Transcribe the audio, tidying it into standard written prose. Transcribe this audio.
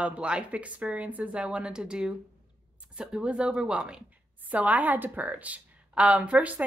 life experiences I wanted to do. So it was overwhelming. So I had to purge. First